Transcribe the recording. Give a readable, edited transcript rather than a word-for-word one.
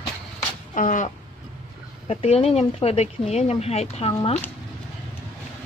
កាទៀលនេះខ្ញុំធ្វើដូចគ្នាខ្ញុំហែកថង់មក។